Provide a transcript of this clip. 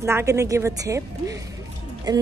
Not gonna give a tip. And